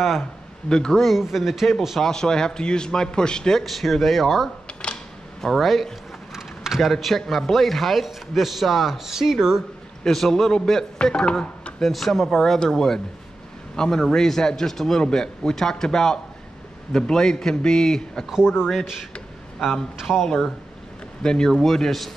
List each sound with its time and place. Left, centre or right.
0.7 s speech: centre
1.0 s a man's voice: centre
2.0 s a man's voice: centre
3.6 s a man's voice: centre
6.3 s a sound: centre
6.9 s a man's voice: centre
10.0 s a man's voice: centre
11.8 s a man's voice: centre
20.0 s speech: centre
20.2 s a man's voice: centre